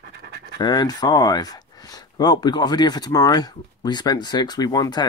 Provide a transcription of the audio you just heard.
And 5. Well, we've got a video for tomorrow. We spent 6, we won 10.